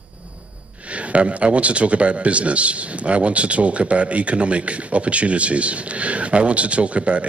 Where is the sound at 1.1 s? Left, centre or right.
Right.